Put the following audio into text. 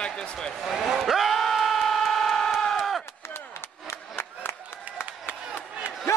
Back this way. Ah!